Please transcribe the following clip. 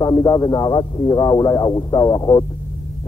העמידה ונערה צעירה, אולי ארוסה או אחות.